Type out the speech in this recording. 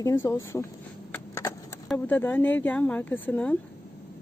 Bilginiz olsun. Burada da Nevgen markasının.